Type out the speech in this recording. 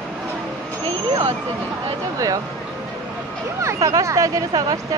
え、いるよ、あっちに。大丈夫よ。探してあげる、探して。